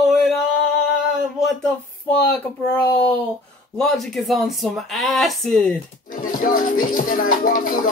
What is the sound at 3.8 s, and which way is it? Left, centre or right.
Speech, centre.